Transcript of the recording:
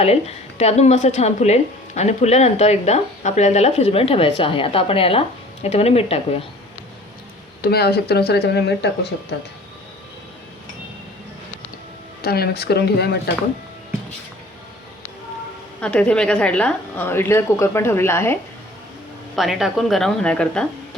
चालेल, त्यातून मस्त छान फुलेल आणि फुलल्यानंतर एकदा आपल्याला त्याला फ्रीजमध्ये ठेवायचं आहे. आता आपण याला याच्यामध्ये मीठ टाकूया. तुम्ही आवश्यकतेनुसार याच्यामध्ये मीठ टाकू शकतात. चांगलं मिक्स करून घेऊया मीठ टाकून. आता इथे मी एका साईडला इडलीचा कुकर पण ठेवलेला आहे, पाणी टाकून गरम होण्याकरता.